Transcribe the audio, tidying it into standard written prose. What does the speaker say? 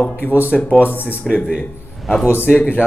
que você possa se inscrever. A você que já